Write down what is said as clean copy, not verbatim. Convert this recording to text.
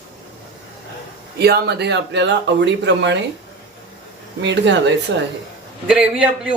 यामध्ये आपल्याला आवडीप्रमाणे मीठ घालायचं आहे. ग्रेव्ही आपली.